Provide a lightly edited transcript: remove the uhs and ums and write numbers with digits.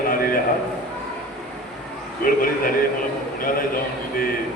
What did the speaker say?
आलेले आहात. वेळ बरीच झाली आहे मला, पण पुण्याला जाऊन तिथे.